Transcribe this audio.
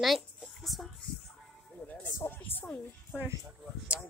Nine. This one. This one. Where?